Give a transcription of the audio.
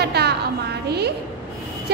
હતા અમારી.